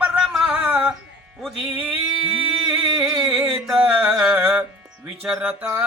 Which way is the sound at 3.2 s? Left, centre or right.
Centre.